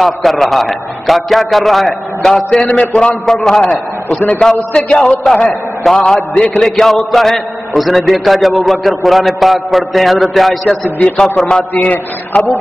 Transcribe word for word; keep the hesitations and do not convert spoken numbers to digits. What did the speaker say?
कर रहा है। कहा क्या कर रहा है? कहा सहन में कुरान पढ़ रहा है। उसने कहा उससे क्या होता है? कहा आज देख ले क्या होता है। उसने देखा जब अबू बकर कुरान पाक पढ़ते हैं, हजरत आयशा सिद्दीक़ा फरमाती हैं अबू।